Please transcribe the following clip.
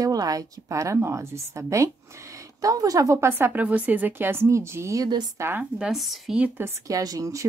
Like para nós, está bem? Então, eu já vou passar para vocês aqui as medidas, tá? Das fitas que a gente